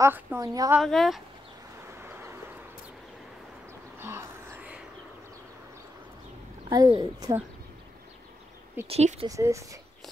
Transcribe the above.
8, 9 Jahre. Alter, wie tief das ist.